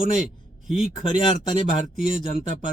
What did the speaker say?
नये ही खऱ्या अर्थाने भारतीय जनता पार्टी.